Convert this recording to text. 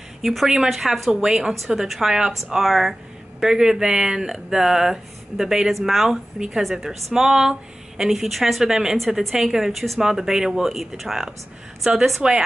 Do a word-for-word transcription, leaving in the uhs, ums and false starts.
You pretty much have to wait until the triops are bigger than the, the betta's mouth, because if they're small and if you transfer them into the tank and they're too small, the betta will eat the triops. So this way